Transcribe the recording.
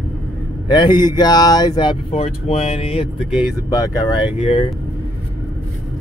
Hey, you guys, happy 420. It's the Gaze of Buckeye right here.